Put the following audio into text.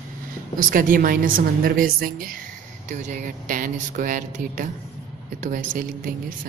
उसके बाद ये माइनस हम अंदर भेज देंगे तो हो जाएगा tan square theta, ये तो वैसे ही लिख देंगे।